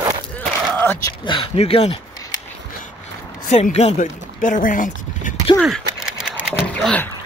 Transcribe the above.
New gun. Same gun, but better rounds.